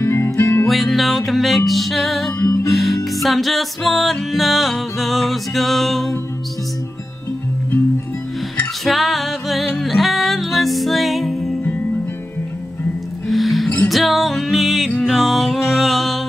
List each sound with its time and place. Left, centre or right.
0.0 s music: left
0.7 s music: centre
2.3 s music: left
2.7 s music: centre
8.8 s music: centre
13.3 s music: centre